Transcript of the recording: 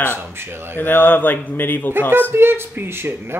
Some shit like that. And they all have like medieval costumes. Pick up the XP shit.